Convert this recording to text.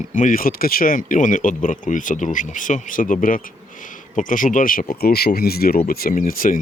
Ми їх откачаємо, і вони отбракуються дружно. Все, все добряк. Покажу далі, покажу, що в гнізді робиться. Мені це.